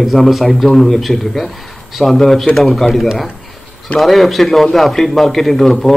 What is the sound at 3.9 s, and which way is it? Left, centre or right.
A man's voice, centre.